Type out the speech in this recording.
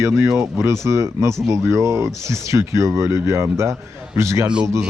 Yanıyor. Burası nasıl oluyor? Sis çöküyor böyle bir anda. Rüzgarlı olduğu